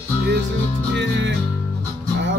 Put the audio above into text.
Isn't here.